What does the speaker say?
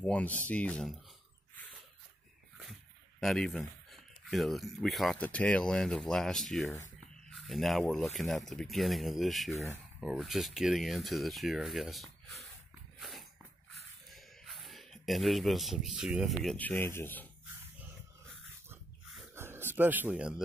One season. Not even, you know, we caught the tail end of last year, and now we're looking at the beginning of this year, or we're just getting into this year, I guess. And there's been some significant changes, especially in